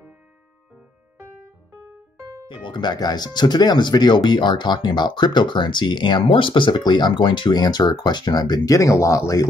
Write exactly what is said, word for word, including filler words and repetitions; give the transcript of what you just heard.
Hey, welcome back, guys. So today on this video, we are talking about cryptocurrency, and more specifically, I'm going to answer a question I've been getting a lot lately.